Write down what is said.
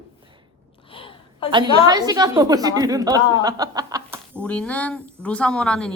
아니, 1시간 51분 남았습니다. 우리는 루사모라는.